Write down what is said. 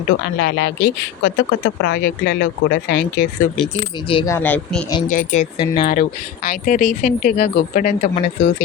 And అలాగే కొత్త కొత్త ప్రాజెక్టులలో కూడా సైన్ చేస్తూ బిజీ బిజీగా లైఫ్ని ఎంజాయ్ చేస్తున్నారు. అయితే రీసెంట్గా గుప్పెడంత మనసు.